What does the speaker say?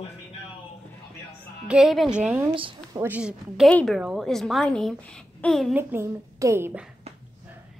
Gabe and James, which is Gabriel, is my name and nickname Gabe.